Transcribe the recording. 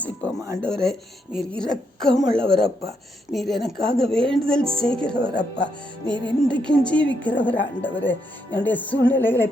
வாசிப்போம். ஆண்டவரே, நீர் இரக்கமுள்ளவரப்பா, நீர் எனக்காக வேண்டுதல் செய்கிறவரப்பா, நீர் இன்றைக்கும் ஜீவிக்கிறவர் ஆண்டவரே. என்னுடைய சூழ்நிலைகளை.